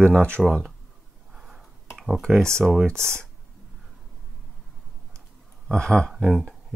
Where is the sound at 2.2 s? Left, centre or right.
Centre.